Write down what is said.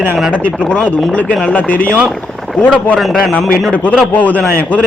நாங்கள் நடத்திட்டு இருக்கிறோம். இது உங்களுக்கே நல்லா தெரியும். கூட போகிறேன்ற நம்ம என்னுடைய குதிரை போகுது, நான் என் குதிரை.